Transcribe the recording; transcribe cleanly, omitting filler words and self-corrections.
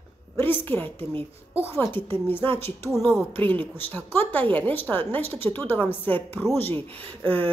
Riskirajte mi, uhvatite mi, znači, tu novu priliku, šta god da je, nešto će tu da vam se pruži.